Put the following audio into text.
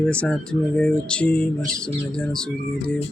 દિવસ આથમી ગયો છે. મસ્ત મજાનો સૂર્યદેવ.